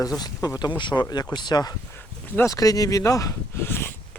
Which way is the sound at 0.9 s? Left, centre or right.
Left.